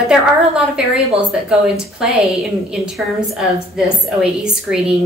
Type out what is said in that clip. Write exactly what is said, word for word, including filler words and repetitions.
But there are a lot of variables that go into play in, in terms of this O A E screening.